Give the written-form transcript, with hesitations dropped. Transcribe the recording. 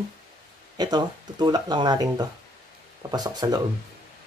Ito, tutulak lang natin to. Papasok sa loob.